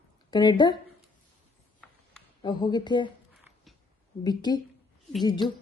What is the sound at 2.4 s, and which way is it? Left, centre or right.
Speech, centre.